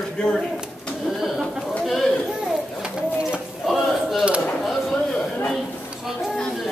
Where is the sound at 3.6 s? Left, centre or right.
Centre.